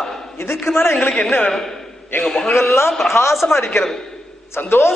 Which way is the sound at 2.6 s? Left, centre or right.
Left.